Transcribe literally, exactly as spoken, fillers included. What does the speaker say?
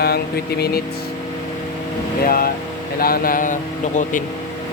Ng twenty minutes. Kaya kailangan na dukutin.